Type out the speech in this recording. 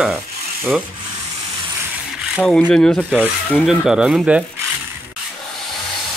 어? 차 운전 연습 운전 잘하는데?